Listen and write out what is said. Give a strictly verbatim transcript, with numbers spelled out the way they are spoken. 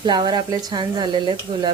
Flower आपले छान झालेले आहेत गुलाब.